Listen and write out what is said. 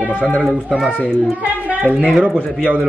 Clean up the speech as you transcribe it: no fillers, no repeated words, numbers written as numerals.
Como a Sandra le gusta más el negro, pues he pillado de